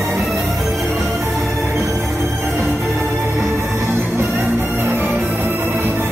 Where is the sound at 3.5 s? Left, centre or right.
Right.